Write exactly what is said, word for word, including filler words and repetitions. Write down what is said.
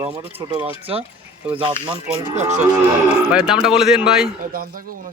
আমাদের ছোট বাচ্চা, তবে জাতমান কোয়ালিটি একশো একশো। ভাই, দামটা বলে দিন ভাই। দাম থাকবে।